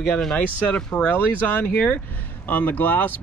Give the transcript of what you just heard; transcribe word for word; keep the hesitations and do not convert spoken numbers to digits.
We got a nice set of Pirellis on here on the glass.